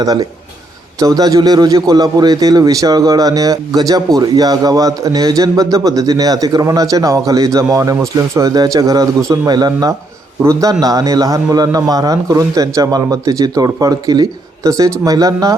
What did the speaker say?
आले. 14 जुलै रोजी कोल्हापूर येथील विशाळगड आणि गजापूर या गावात नियोजनबद्ध पद्धतीने अतिक्रमणाच्या नावाखाली जमावाने मुस्लिम समुदायाच्या घरात घुसून महिलांना, वृद्धांना आणि लहान मुलांना मारहाण करून त्यांच्या मालमत्तेची तोडफोड केली. तसेच महिलांना.